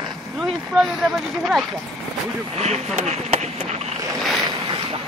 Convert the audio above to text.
В другій спробі треба відігратися. Буде второй.